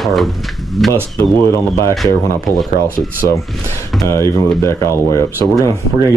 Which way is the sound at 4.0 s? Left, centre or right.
Left.